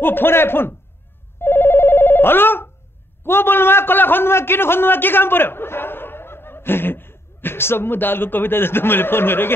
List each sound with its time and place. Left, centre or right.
0.0 s a man's voice: left
1.4 s telephone bell ringing: left
3.3 s a man's voice: left